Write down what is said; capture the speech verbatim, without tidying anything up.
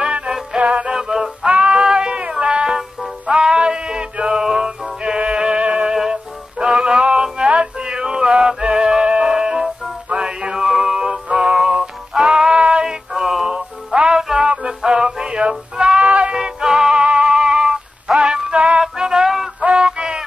In a Cannibal Island, I don't care, so long as you are there. Where you go, I go, out of the county of Sligo. I'm not an old fogey.